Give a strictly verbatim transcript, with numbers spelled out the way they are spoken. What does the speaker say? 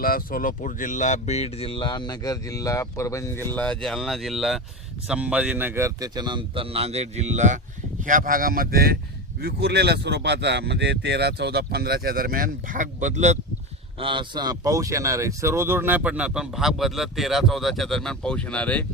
सोलापूर जिल्हा, बीड जिल्हा, नगर जिल्हा, परभणी जिल्हा, जालना जिल्हा, संभाजीनगर, त्याच्यानंतर नांदेड जिल्हा ह्या भागामध्ये विखुरलेल्या स्वरूपाचा म्हणजे तेरा, चौदा, पंधराच्या दरम्यान भाग बदलत अ, स- पाऊस येणार आहे. सर्वदूर नाही पडणार, पण भाग बदलत तेरा चौदाच्या दरम्यान पाऊस येणार आहे.